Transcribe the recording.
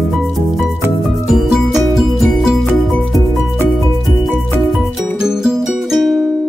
(no speech)